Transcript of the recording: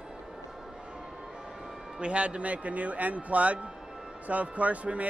We had to make a new end plug. So of course we made